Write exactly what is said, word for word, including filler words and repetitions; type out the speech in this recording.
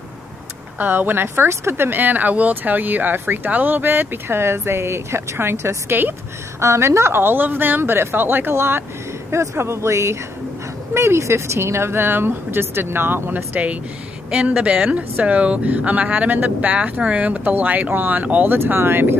Uh, when I first put them in, I will tell you I freaked out a little bit because they kept trying to escape. Um, and not all of them, but it felt like a lot. It was probably maybe fifteen of them just did not want to stay in the bin. So um, I had them in the bathroom with the light on all the time because